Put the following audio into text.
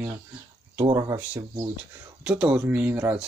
Дорого все будет. Вот это вот мне не нравится.